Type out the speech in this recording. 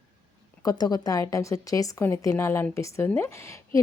కొత్త కొత్త ఐటమ్స్ చేసుకొని తినాలనిపిస్తుంది.